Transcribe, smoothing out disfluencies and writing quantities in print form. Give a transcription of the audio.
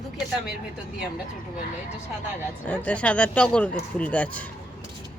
খেতাম এর ভেতর দিয়ে আমরা ছোটবেলায়। এটা সাদা গাছ। এটা সাদা টগর ফুল গাছ।